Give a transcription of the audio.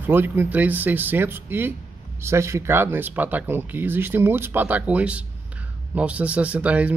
Flor de Queen 3.600 e certificado, né? Esse patacão aqui. Existem muitos patacões, R$ 960.